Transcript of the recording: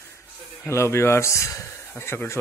Hello viewers, আশা করি।